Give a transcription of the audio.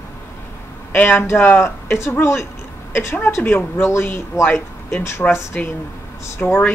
And it turned out to be a really, like, interesting story.